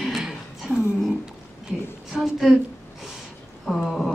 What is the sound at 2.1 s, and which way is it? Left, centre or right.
Speech, centre.